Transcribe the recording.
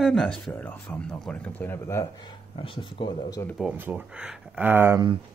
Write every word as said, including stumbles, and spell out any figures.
And that's fair enough, I'm not going to complain about that. I actually forgot that I was on the bottom floor. Um,